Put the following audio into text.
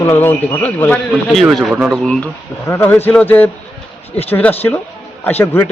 মর্মান্তিক ঘটনা। মানে কি হয়েছে ঘটনাটা বলুন তো? ঘটনাটা হয়েছিল যে স্টেশন আসছিল, আইসা ঘুরে।